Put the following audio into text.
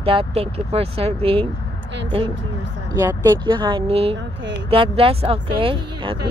Dad, thank you for serving. And same to your son. Yeah, thank you, honey. Okay. God bless, okay? Same to you.